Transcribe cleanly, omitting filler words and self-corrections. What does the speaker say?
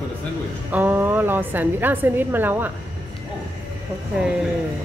For the sandwich. อ๋อ รอแซนด์วิชอ่ะแซนด์วิชมาแล้วอ่ะ โอเค